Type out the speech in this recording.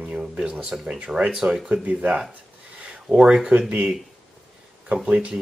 New business adventure, right? So it could be that. Or it could be completely